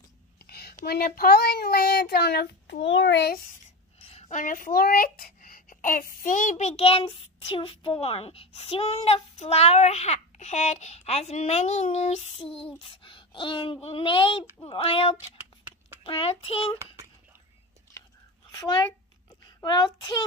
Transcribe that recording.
When the pollen lands on a floret, a seed begins to form. Soon the flower head has many new seeds and may wilting.